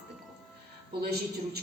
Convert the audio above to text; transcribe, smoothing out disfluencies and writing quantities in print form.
Положіть ручки.